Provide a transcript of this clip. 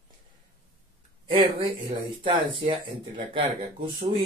R es la distancia entre la carga Q sub I.